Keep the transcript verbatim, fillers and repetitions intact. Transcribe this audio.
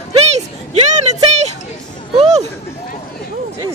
Peace, unity. Woo.